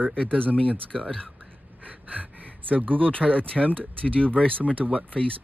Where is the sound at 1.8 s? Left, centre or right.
Right.